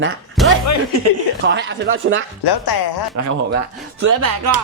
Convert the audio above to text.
นะเฮ้ยขอให้อาร์เซนอลชนะ แล้วแต่ฮะ นะครับผมนะสุดแล้วแต่ก็